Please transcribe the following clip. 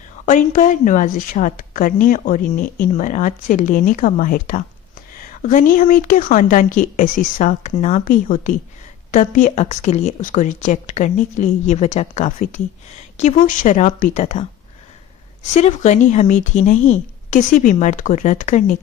और इन पर नवाजिशात करने और इन्हें इन मरात से लेने का माहिर था। गनी हमीद के ख़ानदान की ऐसी साख ना भी होती तब भी अक्स के लिए उसको रिजेक्ट करने के लिए ये वजह काफ़ी थी कि वो शराब पीता था। सिर्फ गनी हमीद ही नहीं, किसी भी मर्द को रद्द करने।